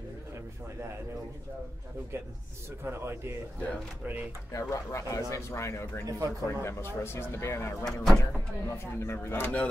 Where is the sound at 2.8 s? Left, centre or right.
Right.